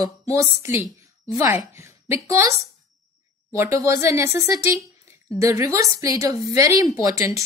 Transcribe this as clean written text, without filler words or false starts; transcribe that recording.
Mostly. Why? Because water was a necessity. The rivers played a very important